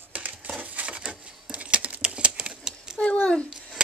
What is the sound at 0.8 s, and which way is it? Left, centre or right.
Patter, right.